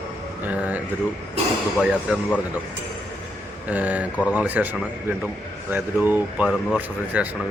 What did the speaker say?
ഇതൊരു ദുബായ് യാത്ര എന്ന് പറഞ്ഞല്ലോ. കുറേ നാൾ ശേഷമാണ് വീണ്ടും, അതായത് ഒരു 11 വർഷത്തിന് ശേഷമാണ്.